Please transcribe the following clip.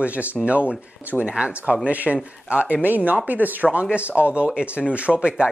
Was just known to enhance cognition. It may not be the strongest, although it's a nootropic that